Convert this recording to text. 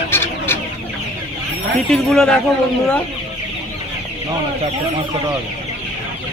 তিতিরগুলো দেখো বন্ধুরা। না না, 400-500 টাকা।